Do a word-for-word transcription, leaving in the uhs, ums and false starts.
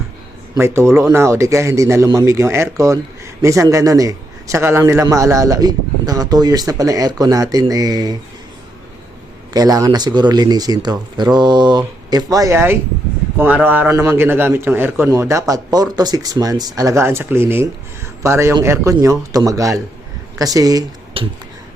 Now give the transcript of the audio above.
May tulo na o di kaya hindi na lumamig yung aircon. Minsan ganun eh. Saka lang nila maalala, uy, naka two years na pala yung aircon natin eh, kailangan na siguro linisin to. Pero F Y I, kung araw-araw naman ginagamit yung aircon mo, dapat four to six months alagaan sa cleaning para yung aircon nyo tumagal. Kasi